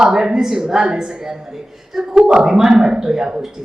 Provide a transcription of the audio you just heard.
Awareness एवढा आलाय सगळ्यांमध्ये, तर खूप अभिमान वाटतो या गोष्टी.